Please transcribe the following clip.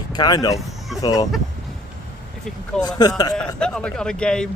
Kind of, before. If you can call it that, yeah. On a game.